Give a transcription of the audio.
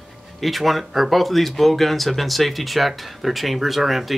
Each one, or both of these blowguns have been safety checked. Their chambers are empty.